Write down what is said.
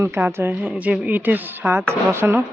কাজ হয়, এই যে ইটের সাজ বসানো।